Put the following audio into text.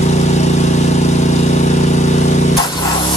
(no speech)